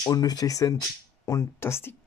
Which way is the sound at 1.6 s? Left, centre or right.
Left.